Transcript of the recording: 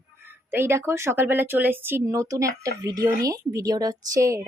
তো এই দেখো, সকালবেলা চলে এসেছি নতুন একটা ভিডিও নিয়ে। ভিডিওটা হচ্ছে